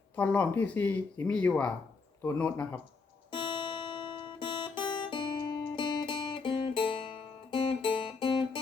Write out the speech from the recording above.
ท่อนร้องที่ 4สิมีอยู่ว่าตัวโน้ตนะครับ